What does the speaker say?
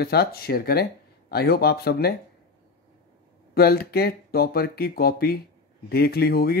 के साथ शेयर करें। I hope आप सबने 12th के टॉपर की कॉपी देख ली होगी।